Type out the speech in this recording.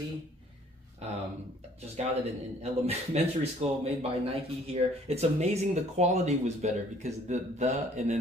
Just got it in elementary school, made by Nike here. It's amazing the quality was better because the and then